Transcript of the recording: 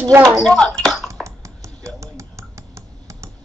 One.